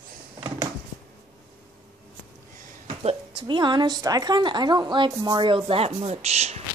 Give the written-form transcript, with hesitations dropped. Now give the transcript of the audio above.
But to be honest, I don't like Mario that much.